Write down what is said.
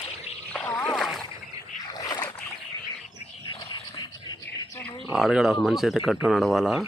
ఆడగడ ఒక మనిషి అయితే కట్టున్నాడు వల.